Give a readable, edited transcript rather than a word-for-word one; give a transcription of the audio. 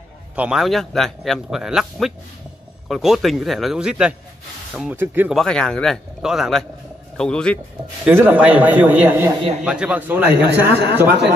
Thoải mái nhá. Đây, em có thể lắc mic, còn cố tình có thể nó rít đây. Chứng kiến của bác khách hàng đây, rõ ràng đây, không rú rít. Tiếng rất là bay, phiêu nhẹ. Và chiếc vang số này em sẽ áp cho bác.